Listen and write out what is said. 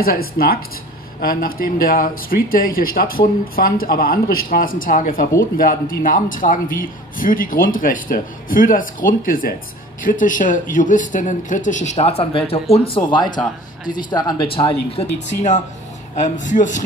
Ist nackt, nachdem der Street Day hier stattfand, aber andere Straßentage verboten werden, die Namen tragen wie für die Grundrechte, für das Grundgesetz, kritische Juristinnen, kritische Staatsanwälte und so weiter, die sich daran beteiligen, Mediziner für